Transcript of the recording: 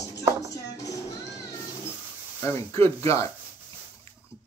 I mean, good God.